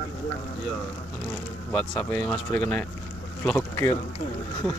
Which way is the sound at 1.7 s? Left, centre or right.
Centre.